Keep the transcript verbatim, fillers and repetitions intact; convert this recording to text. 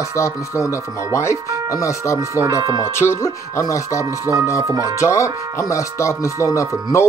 Stopping and slowing down for my wife. I'm not stopping and slowing down for my children. I'm not stopping and slowing down for my job. I'm not stopping and slowing down for no.